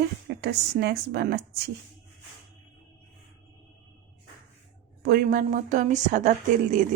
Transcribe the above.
একটা স্ন্যাক্স বানাচ্ছি। পরিমাণ মতো আমি সাদা তেল দিয়ে দিলাম।